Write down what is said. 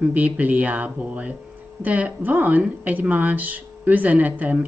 Bibliából. De van egy más üzenetem.